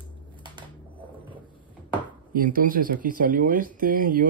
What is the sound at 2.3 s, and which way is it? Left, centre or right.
Speech, right.